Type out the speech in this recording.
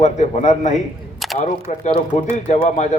ते होणार नाही. आरोप प्रत्यारोप होतील जेव्हा माझ्या.